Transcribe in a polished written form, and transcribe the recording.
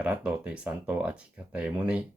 Karatoti santo ācikkhate muni.